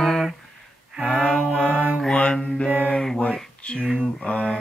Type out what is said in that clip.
How I wonder what you are.